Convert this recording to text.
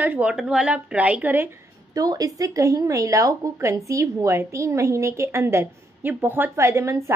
Water वाला आप try करें तो इससे कई महिलाओं को कंसीव हुआ है 3 महीने के अंदर। ये बहुत फ़ायदेमंद।